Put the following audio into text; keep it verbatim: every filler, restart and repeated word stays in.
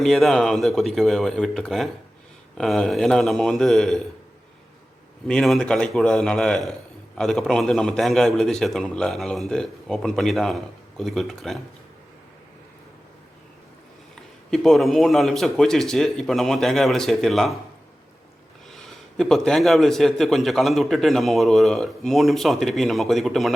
பண்ணியே தான் வந்து கொதிக்க விட்டுருக்குறேன். ஏன்னா நம்ம வந்து மீனை வந்து கலக்கக்கூடாதனால அதுக்கப்புறம் வந்து நம்ம தேங்காய் விழுது சேர்த்தணும்ல, அதனால் வந்து ஓப்பன் பண்ணி தான் கொதிக்க விட்டுருக்குறேன். இப்போ ஒரு மூணு நாலு நிமிஷம் கொதிச்சிருச்சு. இப்போ நம்ம தேங்காய் விழுது சேர்த்திடலாம். இப்போ தேங்காய் விழுது சேர்த்து கொஞ்சம் கலந்து விட்டுட்டு நம்ம ஒரு ஒரு மூணு நிமிஷம் திருப்பி நம்ம கொதிக்க விட்டோம்னா.